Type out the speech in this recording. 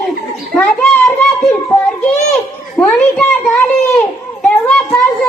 माझ्या वर्गातील पोरगी मॉनिटर झाली तेव्हापासून.